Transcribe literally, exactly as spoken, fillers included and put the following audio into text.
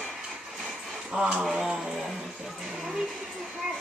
Oh, yeah, yeah, okay.